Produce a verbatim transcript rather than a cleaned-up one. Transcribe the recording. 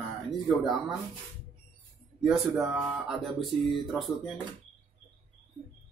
Nah, ini juga udah aman. Dia sudah ada besi trussnya nih.